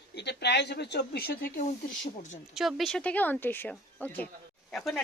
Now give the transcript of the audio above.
এটা প্রাইস হবে 2400 থেকে 2900 পর্যন্ত। 2400 থেকে 2900, ওকে। এখন।